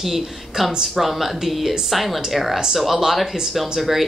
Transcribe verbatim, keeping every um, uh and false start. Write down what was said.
He comes from the silent era, so a lot of his films are very